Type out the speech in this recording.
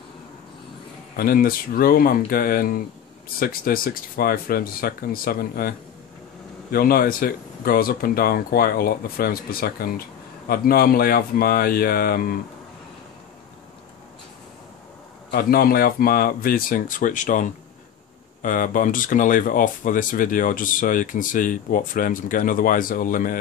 And in this room I'm getting 60, 65 frames a second, 70. You'll notice it goes up and down quite a lot, the frames per second. I'd normally have my VSync switched on, but I'm just going to leave it off for this video just so you can see what frames I'm getting, otherwise it'll limit